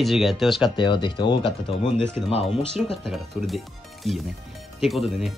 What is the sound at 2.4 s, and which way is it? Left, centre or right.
Speech, centre.